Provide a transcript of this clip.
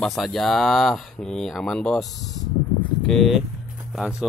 Saja, nih aman bos. Oke, langsung.